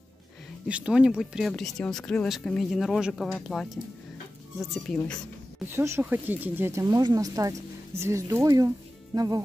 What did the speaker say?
И что-нибудь приобрести. Он с крылышками, единорожиковое платье. Зацепилась. Все, что хотите детям. Можно стать звездою.